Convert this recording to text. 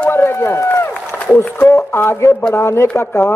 रह गया है, उसको आगे बढ़ाने का काम।